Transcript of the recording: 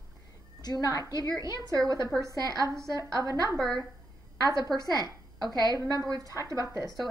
Do not give your answer with a percent of a number as a percent, okay? Remember, we've talked about this. So